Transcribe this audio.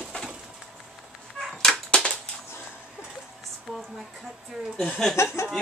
Spoiled my cut through.